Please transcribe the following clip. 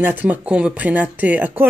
מקום ובחינת הכל.